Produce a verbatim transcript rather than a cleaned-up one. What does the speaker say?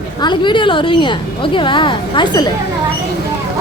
நாளைக்கு வீடியோவில் வருவீங்க, ஓகேவா? ஹாய் சொல்லு.